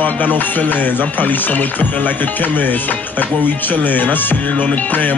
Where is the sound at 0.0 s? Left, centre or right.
Left.